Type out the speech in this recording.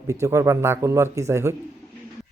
Video করবার না করলো আর কি, যাই হোক।